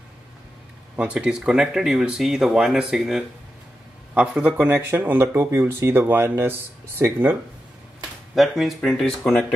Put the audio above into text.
Once it is connected, you will see the wireless signal. After the connection, on the top you will see the wireless signal. That means printer is connected.